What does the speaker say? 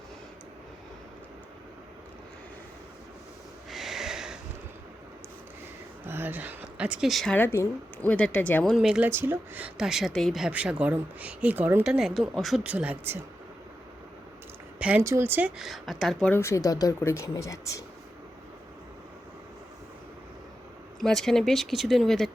আর আজকে সারাদিন ওয়েদারটা যেমন মেঘলা ছিল, তার সাথে এই ভ্যাবসা গরম, এই গরমটা না একদম অসহ্য লাগছে। ফ্যান চলছে আর তারপরেও সেই দরদর করে ঘেমে যাচ্ছি। মাঝখানে বেশ কিছুদিন ওয়েদারটা